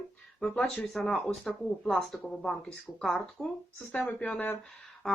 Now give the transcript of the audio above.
Виплачується на ось таку пластикову банківську картку системи Піонер.